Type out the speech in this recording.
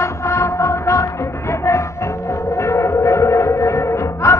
2, 2, 3, 7.